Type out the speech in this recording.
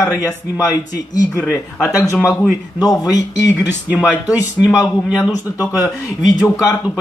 Я снимаю эти игры, а также могу и новые игры снимать. То есть не могу, мне нужно только видеокарту.